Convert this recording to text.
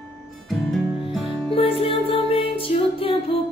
Mas lentamente o tempo.